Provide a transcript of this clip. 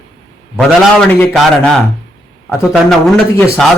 ಬದಲಾವಣೆಗೆ ಕಾರಣ ಅಥವಾ ತನ್ನ ಉನ್ನತಿಗೆ.